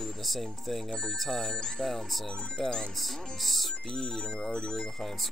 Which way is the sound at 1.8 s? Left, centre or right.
Centre.